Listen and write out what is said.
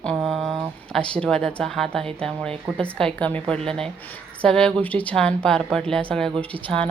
आशीर्वादाचा हात आहे, त्यामुळे कुठंच काही कमी पडलं नाही. सगळ्या गोष्टी छान पार पडल्या, सगळ्या गोष्टी छान.